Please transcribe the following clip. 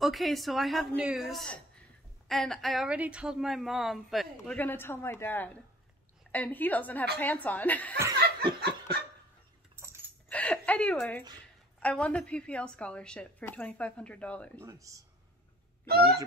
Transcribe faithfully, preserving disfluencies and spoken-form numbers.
Okay, so I have news, and I already told my mom, but we're gonna tell my dad, and he doesn't have pants on. Anyway, I won the P P L scholarship for twenty-five hundred dollars. Nice. When did you